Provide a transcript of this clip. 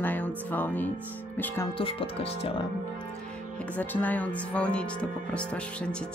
Zaczynają dzwonić. Mieszkam tuż pod kościołem. Jak zaczynają dzwonić, to po prostu aż wszędzie.